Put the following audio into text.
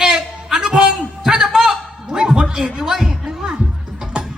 เอกอนุพงษ์ชาติโป๊ะ เฮ้ยพลเอกเลยเว้ย เลยว่ะ